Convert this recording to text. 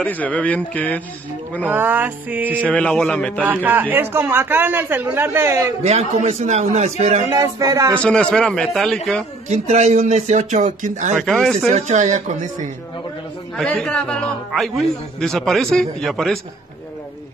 Y se ve bien que es. Bueno, ah, sí. Sí se ve la bola metálica aquí. Ajá, Es como acá en el celular de... Vean cómo es una esfera. Una esfera. Es una esfera metálica. ¿Quién trae un S8? ¿Quién? Ah, acá este S8 allá con ese. A ver, grábalo. Ay, güey, desaparece y aparece.